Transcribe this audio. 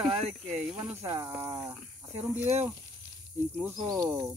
De que íbamos a hacer un video, incluso.